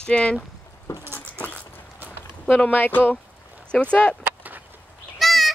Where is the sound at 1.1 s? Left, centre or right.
Left.